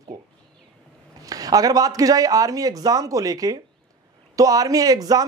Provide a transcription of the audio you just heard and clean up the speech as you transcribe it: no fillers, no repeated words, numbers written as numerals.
को। अगर बात की जाए आर्मी एग्जाम को लेके, तो आर्मी एग्जाम